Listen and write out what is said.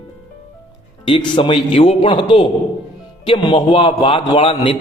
એક સમય એવો પણ હતો કે મહુવાવાદવાળા.